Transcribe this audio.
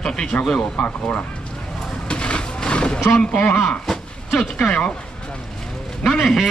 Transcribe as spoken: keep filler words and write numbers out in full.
绝对超过五百箍啦。全部哈，做一届哦，咱的。